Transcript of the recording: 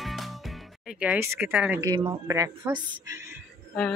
Hai guys, kita lagi mau breakfast.